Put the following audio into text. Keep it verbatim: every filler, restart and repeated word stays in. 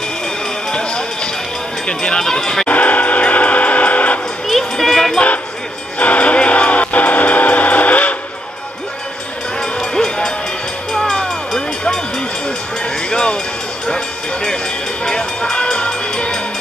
Just gonna get onto the train. Easton! Whoa! Here he comes, Easton. There he goes. Yep, right there. Yeah.